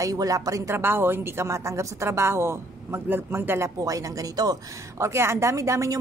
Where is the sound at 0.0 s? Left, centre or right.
Right.